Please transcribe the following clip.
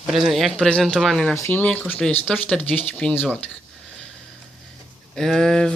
Jak prezentowany na filmie, kosztuje 145 zł.